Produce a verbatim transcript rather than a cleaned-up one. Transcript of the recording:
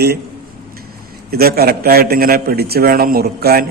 ഇത് കറക്റ്റായിട്ട് ഇങ്ങനെ പിടിച്ചു വേണം മുറുക്കാൻ.